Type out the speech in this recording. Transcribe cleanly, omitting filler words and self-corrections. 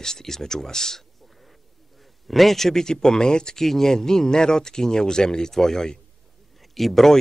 Između vas. Neće biti pometkinje ni nerotkinje u zemlji tvojoj. I broj